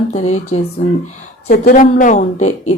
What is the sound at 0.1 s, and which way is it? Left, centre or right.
A woman's voice, left.